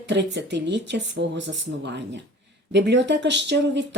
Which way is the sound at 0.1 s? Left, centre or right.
Right.